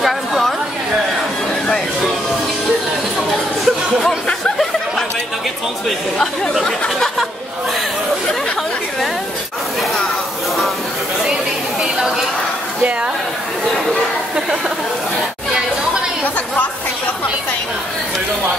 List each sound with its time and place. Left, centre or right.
0.0 s chatter: centre
3.6 s music: centre